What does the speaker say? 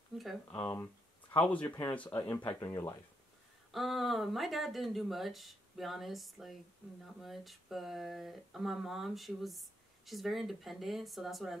Okay. How was your parents' impact on your life? My dad didn't do much, to be honest, like not much. But my mom, she's very independent, so that's what I